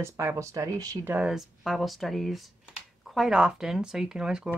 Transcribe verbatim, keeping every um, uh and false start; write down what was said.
This Bible study. She does Bible studies quite often, so you can always go